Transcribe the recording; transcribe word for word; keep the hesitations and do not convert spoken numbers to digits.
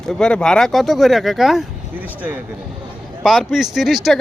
এবারে ভাড়া কত করে কাকা? তিরিশ টাকা করে। পার পিস তিরিশ টাকা।